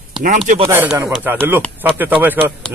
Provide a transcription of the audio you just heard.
नाम चाहिँ बताएर जानुपर्छ आज। लु सत्य तपाईँको।